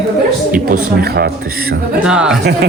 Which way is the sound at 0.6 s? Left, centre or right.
Right.